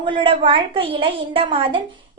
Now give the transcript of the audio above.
உங்களோட வாழ்க்கையில இந்த மாதம்